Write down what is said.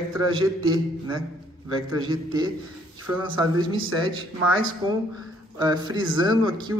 Vectra GT, né? Vectra GT, que foi lançado em 2007, mas com frisando aqui o